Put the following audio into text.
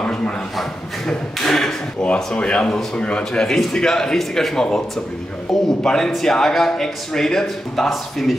Schon mal einpacken. Boah, so ehrenlos von mir heute. Ein richtiger, richtiger Schmarotzer bin ich heute. Oh, Balenciaga X-Rated. Das finde ich